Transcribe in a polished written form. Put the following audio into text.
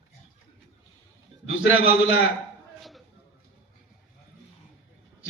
दुसऱ्या बाजूला.